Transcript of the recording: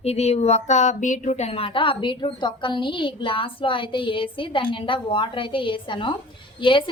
ఇది ఒక బీట్రూట్ అనమాట. ఆ బీట్రూట్ తొక్కల్ని ఈ గ్లాస్లో అయితే వేసి దాని నిండా వాటర్ అయితే వేసాను. వేసిన.